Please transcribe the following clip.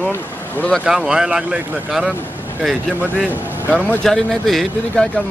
म्हणून थोडंसं काम व्हायला लागलं इकडं, कारण का ह्याच्यामध्ये कर्मचारी नाही तर हे तरी काय करणार.